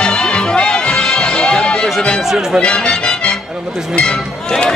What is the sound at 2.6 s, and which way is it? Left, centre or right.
Speech, centre.